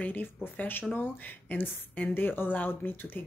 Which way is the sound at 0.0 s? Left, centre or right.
Left.